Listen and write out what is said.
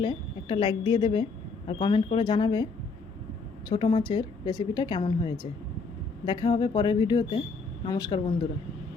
একটা লাইক দিয়ে দেবে আর কমেন্ট করে জানাবে ছোটো মাছের রেসিপিটা কেমন হয়েছে। দেখা হবে পরের ভিডিওতে। নমস্কার বন্ধুরা।